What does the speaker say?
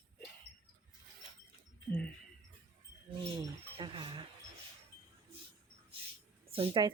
นี่นะคะ สนใจ